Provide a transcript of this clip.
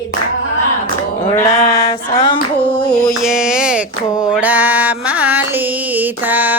ભોળા શંભુએ ખોળામાં લીધા.